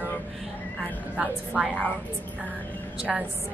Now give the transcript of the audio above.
I'm about to fly out in just